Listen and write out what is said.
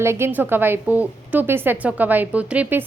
Leggings ఒకవైపు, 2 piece sets ఒకవైపు, 3 piece.